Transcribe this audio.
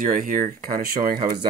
Right here, kind of showing how it's